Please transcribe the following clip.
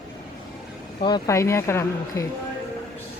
เพราะไซส์เนี้ยกำลังโอเค